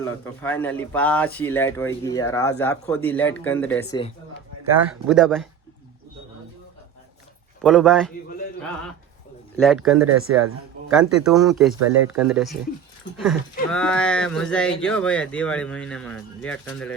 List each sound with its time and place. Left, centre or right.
0.0 s speech: centre
7.6 s speech: centre
9.6 s speech: centre
10.2 s speech: right
10.9 s speech: centre